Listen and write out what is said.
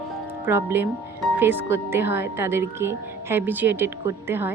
Problem face করতে হয়, তাদেরকে হ্যাবিচুয়েটেড করতে হয়।